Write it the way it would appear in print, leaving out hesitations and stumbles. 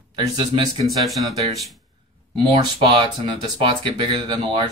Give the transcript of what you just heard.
There's this misconception that there's more spots and that the spots get bigger than the large.